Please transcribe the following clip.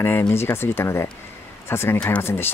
ね、短すぎたので、さすがに買いませんでした。